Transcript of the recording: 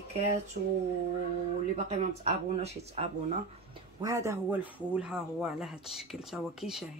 كات واللي باقي ما متابوناش يتابونا. وهذا هو الفول، ها هو على هذا الشكل تا هو كيشهي.